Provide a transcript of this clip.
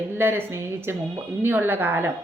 എല്ലാവരെയും സ്നേഹിച്ച് മുമ്പ് ഇനിയുള്ള കാലം.